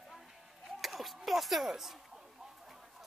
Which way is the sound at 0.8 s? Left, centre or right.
Centre.